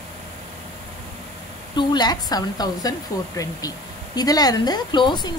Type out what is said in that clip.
2,07,420. இதில் இருந்து க்ளோசிங்.